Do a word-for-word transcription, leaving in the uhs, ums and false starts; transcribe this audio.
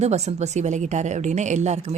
வசந்த் வசி விலகிட்டாரு அப்படின்னு எல்லாருக்குமே.